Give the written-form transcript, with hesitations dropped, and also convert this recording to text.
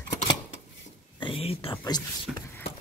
Eita, rapaz.